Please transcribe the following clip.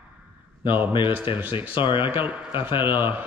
No, maybe that's standard sink. Sorry, I've had a